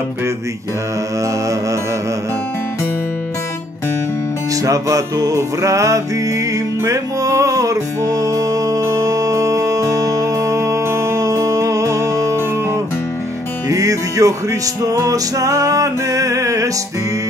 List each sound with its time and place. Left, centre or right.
4.6 s music: right
13.7 s music: right